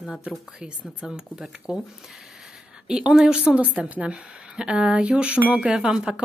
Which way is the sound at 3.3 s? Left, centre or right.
Right.